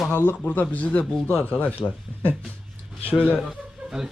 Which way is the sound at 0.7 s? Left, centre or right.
Left.